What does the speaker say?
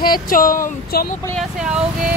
है चौमू पड़िया से आओगे।